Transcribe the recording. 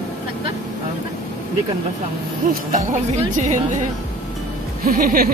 Canva? Ah, hindi canvas ang Tanga video yun eh.